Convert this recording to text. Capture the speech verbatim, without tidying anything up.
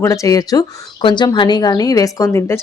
కూడా చేయొచ్చు. కొంచెం హనీ కానీ వేసుకొని తింటే.